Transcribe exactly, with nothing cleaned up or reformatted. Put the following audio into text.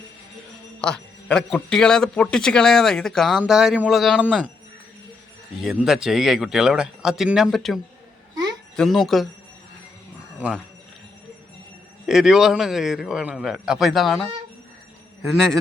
ആ എടാ കുട്ടികളെ, അത് പൊട്ടിച്ച് കളയാതെ. ഇത് കാന്താരി മുളകാണെന്ന്. എന്താ ചെയ്യുക ഈ കുട്ടികളെവിടെ? ആ തിന്നാൻ പറ്റും, തിന്നോക്ക്. ആ എരിവാണ്, എരിവാണ്. അപ്പം ഇതാണ് ഇതിന്.